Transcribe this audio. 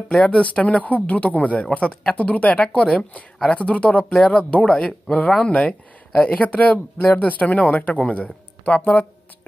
প্লেয়ারদের স্ট্যামিনা খুব দ্রুত কমে যায়, অর্থাৎ এত দ্রুত অ্যাটাক করে আর এত দ্রুত ওরা প্লেয়াররা দৌড়ায়, মানে রান নেয়, এক্ষেত্রে প্লেয়ারদের স্ট্যামিনা অনেকটা কমে যায়। তো আপনারা